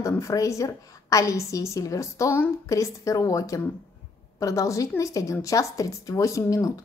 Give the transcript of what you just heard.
Фрейзер, Алисия Сильверстоун, Кристофер Уокен. Продолжительность 1 час 38 минут.